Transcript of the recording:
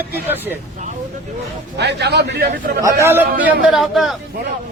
નક્કી કરશે. અદાલતની અંદર આવતા.